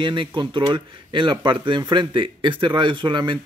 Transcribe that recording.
Tiene control en la parte de enfrente. Este radio solamente